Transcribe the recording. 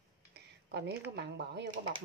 Còn nếu các bạn bỏ vô cái bọc.